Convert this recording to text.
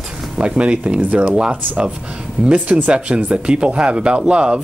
Like many things, there are lots of misconceptions that people have about love.